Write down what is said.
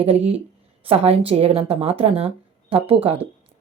సహాయం చేయగనంత మాత్రాన తప్పు కాదు.